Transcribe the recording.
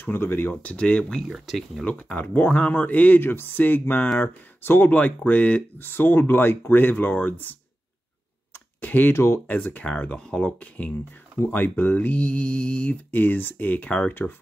To another video. Today we are taking a look at Warhammer Age of Sigmar, Soulblight Gravelords, Cado Ezechiar, the Hollow King, who I believe is a character